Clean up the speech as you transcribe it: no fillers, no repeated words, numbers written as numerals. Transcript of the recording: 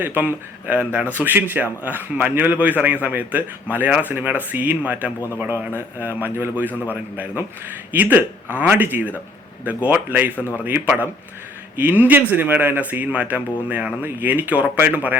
ഇപ്പം എന്താണ് സുഷിൻ ശ്യാം മഞ്ഞുമ്മൽ ബോയ്സ് ഇറങ്ങിയ സമയത്ത് മലയാള സിനിമയുടെ സീൻ മാറ്റാൻ പോകുന്ന പടമാണ് മഞ്ഞുമ്മൽ ബോയ്സ് എന്ന് പറഞ്ഞിട്ടുണ്ടായിരുന്നു. ഇത് ആടുജീവിതം the got life എന്ന് പറഞ്ഞ ഈ പടം ഇന്ത്യൻ സിനിമയുടെ തന്നെ സീൻ മാറ്റാൻ പോകുന്നതാണെന്ന് എനിക്ക് ഉറപ്പായിട്ടും പറയാൻ.